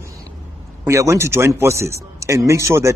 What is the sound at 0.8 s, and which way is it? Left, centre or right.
A man's voice, right.